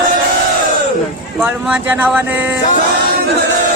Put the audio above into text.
बाळूमामाच्या नावाने.